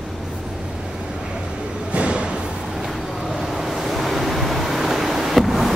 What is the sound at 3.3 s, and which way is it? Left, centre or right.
Waves, centre.